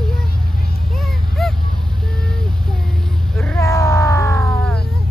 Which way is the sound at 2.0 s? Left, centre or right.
Centre.